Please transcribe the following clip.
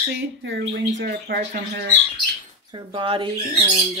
See, her wings are apart from her body, and